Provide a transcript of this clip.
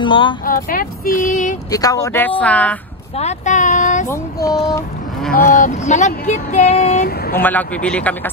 Mo? Pepsi. Ikaw, Odessa. Gatas. Munggo. Malagkit din. Kung malag, bibili kami kasi.